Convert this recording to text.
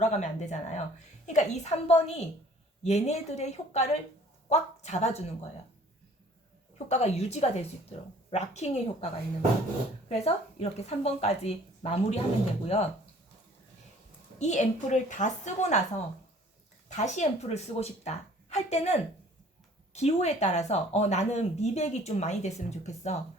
돌아가면 안 되잖아요. 그러니까 이 3번이 얘네들의 효과를 꽉 잡아주는 거예요. 효과가 유지가 될 수 있도록 락킹의 효과가 있는 거예요. 그래서 이렇게 3번까지 마무리하면 되고요. 이 앰플을 다 쓰고 나서 다시 앰플을 쓰고 싶다 할 때는 기호에 따라서 나는 미백이 좀 많이 됐으면 좋겠어.